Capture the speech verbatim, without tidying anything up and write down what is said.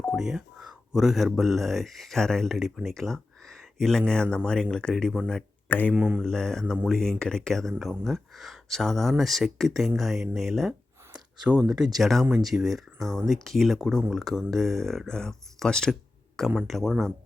கூடிய ஒரு herbal hair oil ready பண்ணிக்கலாம். இல்லைங்க, அந்த மாதிரி எங்களுக்கு ரெடி பண்ண டைமும் இல்லை, அந்த மூலிகையும் கிடைக்காதுன்றவங்க சாதாரண செக்கு தேங்காய் எண்ணெயில் ஸோ வந்துட்டு ஜடாமஞ்சி வேர், நான் வந்து கீழே கூட உங்களுக்கு வந்து ஃபஸ்ட்டு கமெண்ட்டில் கூட நான்.